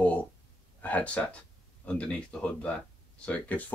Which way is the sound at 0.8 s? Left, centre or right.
Centre.